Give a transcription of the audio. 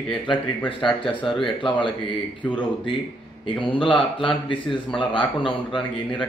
ఎట్లా treatment start చేస్తారు, ఎట్లా వాళ్ళకి క్యూర్ అవుద్ది, ఇక ముందర అట్లాంటి డిసీజెస్ మళ్ళీ రాకుండా ఉండటానికి ఎన్ని రకాల.